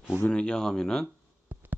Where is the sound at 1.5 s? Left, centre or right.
Right.